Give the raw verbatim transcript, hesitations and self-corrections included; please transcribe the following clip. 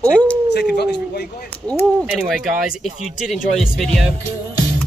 Take, take advantage of it while you got it. Ooh. Anyway, guys, if you did enjoy this video,